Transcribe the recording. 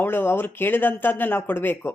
ಅವರು ಕೇಳಿದಂಥದ್ದನ್ನ ನಾವು ಕೊಡಬೇಕು.